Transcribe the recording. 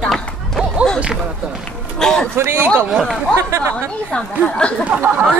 おんぶしてもらったら。それいいかも。お兄さんだから。